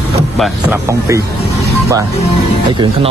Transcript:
បាទសម្រាប់ប៉ុង2បាទហើយគ្រឿងក្នុង។